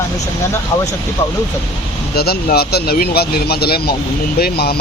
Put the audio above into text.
अनुषंगानं आवश्यक ती पावलं उचलतो. दादा, आता नवीन वाद निर्माण झाला आहे. मुंबई.